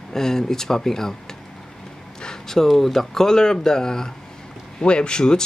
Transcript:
And it's popping out. So the color of the web shoots.